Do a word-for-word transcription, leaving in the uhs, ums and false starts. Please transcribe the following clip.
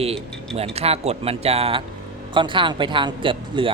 เหมือนค่ากดมันจะค่อนข้างไปทางเกือบเหลือง